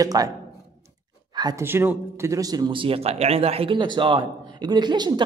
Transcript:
حتى شنو؟ تدرس الموسيقى. يعني إذا راح يقول لك سؤال، يقول لك ليش انت.